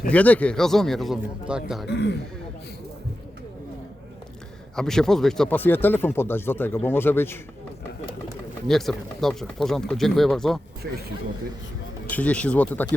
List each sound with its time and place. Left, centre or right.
0.1 s speech: centre
1.9 s speech: left
4.8 s speech: centre
8.6 s speech: centre
12.0 s speech: centre